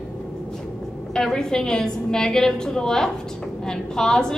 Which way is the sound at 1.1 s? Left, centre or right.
Centre.